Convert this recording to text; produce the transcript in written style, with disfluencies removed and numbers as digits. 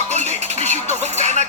করলি নিষিদ্ধ হোক চায়না।